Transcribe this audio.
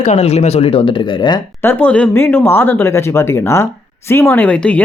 நேர்காணல்களுமே சொல்லிட்டு வந்துட்டு இருக்காரு. தற்போது மீண்டும் ஆதன் தொலைக்காட்சி பார்த்தீங்கன்னா சீமானை வைத்து